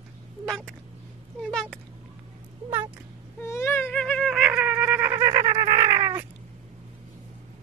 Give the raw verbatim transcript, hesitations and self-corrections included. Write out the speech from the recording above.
Bunk. Bunk. Bunk.